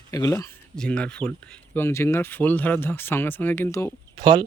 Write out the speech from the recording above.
এগুলো ঝিঙ্গার ফুল, এবং ঝিঙ্গার ফুল ধরার সঙ্গে সঙ্গে কিন্তু ফল।